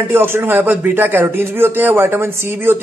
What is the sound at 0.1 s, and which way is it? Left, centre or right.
Speech, right.